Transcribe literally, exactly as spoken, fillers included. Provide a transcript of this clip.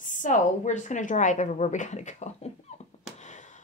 So we're just gonna drive everywhere we gotta go.